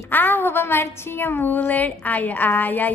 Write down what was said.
Arroba Martinha Muller, ai, ai, ai.